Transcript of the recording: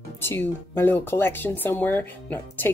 to my little collection somewhere. I'm gonna take